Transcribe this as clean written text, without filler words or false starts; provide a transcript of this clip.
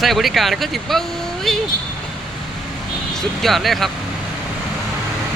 ใช้บริการก็สิเบ้ย สุดยอดเลยครับ